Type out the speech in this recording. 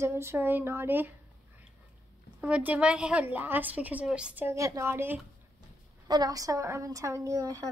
It was very knotty. I will do my hair last because it will still get knotty. And also, I've been telling you I have